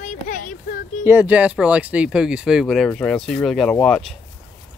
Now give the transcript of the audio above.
Yeah, Jasper likes to eat Poogie's food whatever's around, so you really got to watch.